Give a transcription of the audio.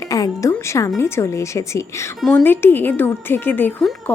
একদম সামনে চলে এসেছি। মন্দিরটি দূর থেকে দেখুন।